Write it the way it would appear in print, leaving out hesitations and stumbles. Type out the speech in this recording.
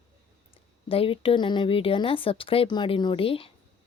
ದಯವಿಟ್ಟು ನನ್ನ ವಿಡಿಯೋನ ಸಬ್ಸ್ಕ್ರೈಬ್ ಮಾಡಿ ನೋಡಿ.